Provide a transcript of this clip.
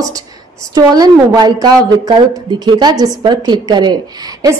Stolen mobile का विकल्प दिखेगा, जिस पर क्लिक करें। इस